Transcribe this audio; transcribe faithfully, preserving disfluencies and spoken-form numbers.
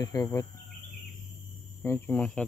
Sobat, ini cuma satu.